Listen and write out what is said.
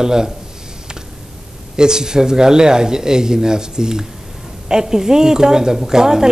Αλλά έτσι φευγαλαία έγινε αυτή η κουβέντα που κάναμε.